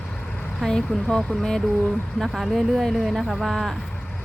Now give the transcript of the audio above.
ให้คุณพ่อคุณแม่ดูนะคะ เรื่อยๆเลยนะคะว่า